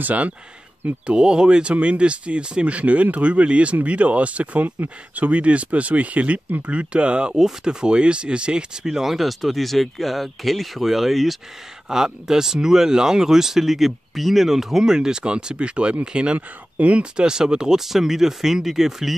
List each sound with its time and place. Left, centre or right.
0.0 s speech: right
1.0 s speech: centre
4.6 s speech: right
5.1 s speech: right; by 19.1 s centre